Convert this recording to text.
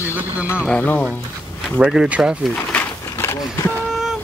Look at them now. I know. Regular traffic.